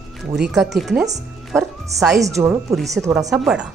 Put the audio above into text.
पूरी का थिकनेस पर साइज़ जो है पूरी से थोड़ा सा बड़ा।